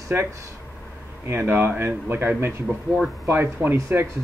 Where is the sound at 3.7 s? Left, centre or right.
Right.